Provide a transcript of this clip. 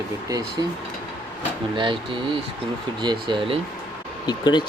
పెట్టేసి మళ్ళీ last screw fit చేసేయాలి. ఇక్కడ.